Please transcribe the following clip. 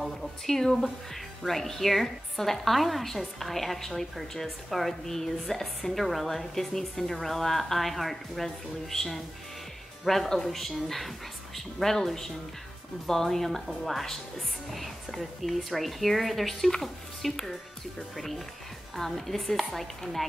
Little tube right here. So the eyelashes I actually purchased are these Cinderella, Disney Cinderella I Heart Revolution Volume Lashes. So they're these right here. They're super, super, super pretty. This is like a